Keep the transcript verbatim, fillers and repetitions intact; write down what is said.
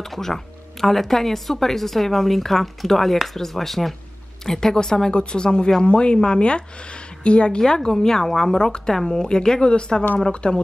Odkurza. Ale ten jest super i zostawię Wam linka do AliExpress właśnie tego samego, co zamówiłam mojej mamie. I jak ja go miałam rok temu, jak ja go dostawałam rok temu,